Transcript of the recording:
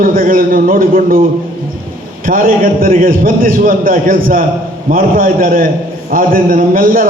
ನೋಡಿಕೊಂಡು ಕಾರ್ಯಕರ್ತರಿಗೆ ಸ್ಪಂದಿಸುವಂಥ ಕೆಲಸ ಮಾಡ್ತಾ ಇದ್ದಾರೆ. ಆದ್ದರಿಂದ ನಮ್ಮೆಲ್ಲರ.